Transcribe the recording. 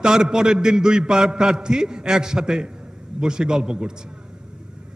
তারপরের দিন দুই প্রার্থী একসাথে বসে গল্প করছে।